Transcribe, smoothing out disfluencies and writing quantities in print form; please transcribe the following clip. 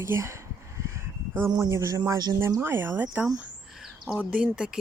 Є лимонів вже майже немає, але там один такий.